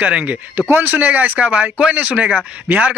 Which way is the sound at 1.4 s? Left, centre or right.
Right.